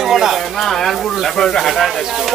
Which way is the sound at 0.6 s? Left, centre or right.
Centre.